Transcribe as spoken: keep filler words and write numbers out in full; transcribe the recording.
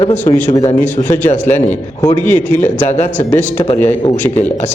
सोयीसुविधांनी सुसज्ज असल्याने होटगी येथील जागाच बेस्ट पर्याय होऊ शकेल असे.